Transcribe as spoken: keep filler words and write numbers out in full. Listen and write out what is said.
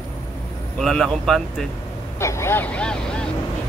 Wala na akong panty.